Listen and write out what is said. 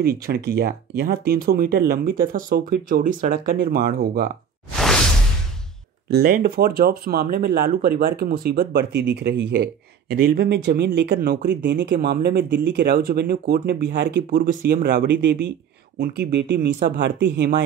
निरीक्षण किया। यहां 300 मीटर लंबी तथा 100 फीट चौड़ी सड़क का निर्माण होगा। Land for jobs मामले में लालू परिवार की मुसीबत बढ़ती दिख रही है। रेलवे में जमीन लेकर नौकरी देने के मामले में दिल्ली के राउज एवेन्यू कोर्ट ने बिहार की पूर्व सीएम राबड़ी देवी, उनकी बेटी मीसा भारती, हेमा।